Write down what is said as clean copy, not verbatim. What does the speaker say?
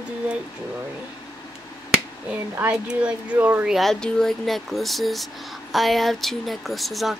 Do like jewelry. And I do like jewelry. I do like necklaces. I have two necklaces on.